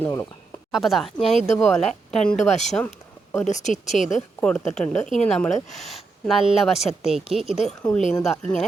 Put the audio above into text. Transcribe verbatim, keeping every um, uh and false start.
അപ്പോൾ ദാ ഞാൻ ഇതുപോലെ രണ്ട് വശം ഒരു സ്റ്റിച്ച് ചെയ്ത് കൊടുത്തിട്ടുണ്ട്. ഇനി നമ്മൾ നല്ല വശത്തേക്ക് ഇത് ഉള്ളിൽ നിന്ന് ദാ ഇങ്ങനെ.